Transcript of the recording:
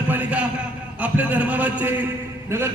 पालिका, आपले धर्माबादचे नगर.